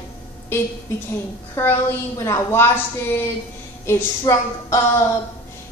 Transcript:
It became curly when I washed it. It shrunk up.